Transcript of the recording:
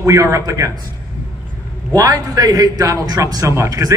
We are up against. Why do they hate Donald Trump so much? Because they